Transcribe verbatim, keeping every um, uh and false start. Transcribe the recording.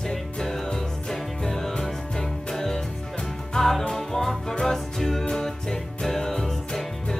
Take pills, take pills, take pills. I don't want for us to take pills, take pills.